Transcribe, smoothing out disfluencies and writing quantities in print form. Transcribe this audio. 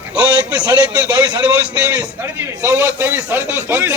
2 21, 21.5, 22, 22.5, 23, 23.25, 23.5, 25.